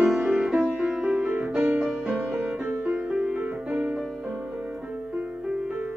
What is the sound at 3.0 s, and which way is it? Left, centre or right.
Music, centre.